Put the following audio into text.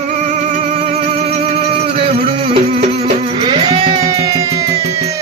దేవుడు.